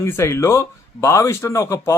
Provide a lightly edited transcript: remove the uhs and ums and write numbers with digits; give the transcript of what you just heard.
side లో బావిస్టన్ ఒక